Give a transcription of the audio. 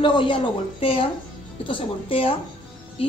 Luego ya lo voltean, esto se voltea y